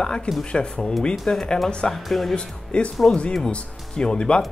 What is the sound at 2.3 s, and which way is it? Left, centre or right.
Speech, left.